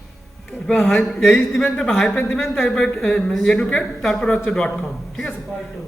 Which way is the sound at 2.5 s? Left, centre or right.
Centre.